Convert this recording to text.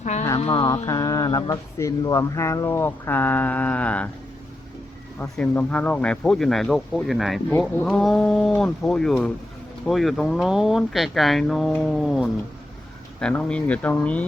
หาหมอค่ะ รับวัคซีนรวม5โรคค่ะ วัคซีนรวม5โรคไหนพุอยู่ไหนโรคพุอยู่ไหนพุนู่นพุอยู่ตรงนู้นไกลๆนู่น แต่น้องมีนอยู่ตรงนี้